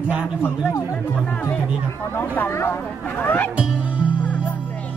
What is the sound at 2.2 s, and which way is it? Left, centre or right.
Speech, left.